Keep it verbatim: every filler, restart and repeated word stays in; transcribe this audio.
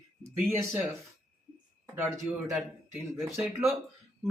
B S F dot G O dot in వెబ్సైట్లో.